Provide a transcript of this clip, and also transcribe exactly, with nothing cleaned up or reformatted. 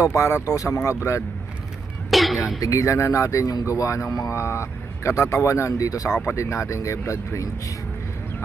Para to sa mga brad. Yan, tigilan na natin yung gawa ng mga katatawanan dito sa kapatid natin kay Brad French.